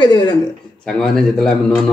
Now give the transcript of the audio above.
ସାଙ୍ଗମାନେ, ଯେତେବେଳେ ଆମେ ନୂଆ ନୂଆ।